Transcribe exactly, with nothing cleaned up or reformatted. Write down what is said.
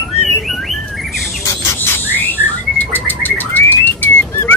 (no speech)